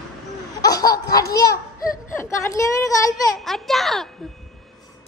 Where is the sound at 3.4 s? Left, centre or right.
Centre.